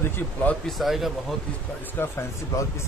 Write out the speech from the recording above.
देखिए blouse piece आएगा, बहुत ही इसका fancy blouse piece.